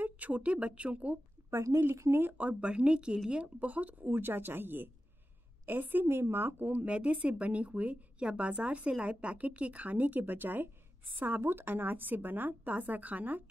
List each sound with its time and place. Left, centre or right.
0.0 s speech: right
1.8 s a woman's voice: right
2.3 s speech: right
3.5 s speech: right
4.1 s a woman's voice: right
6.7 s a woman's voice: right